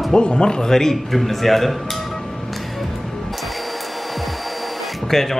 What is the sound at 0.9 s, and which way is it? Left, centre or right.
Speech, centre.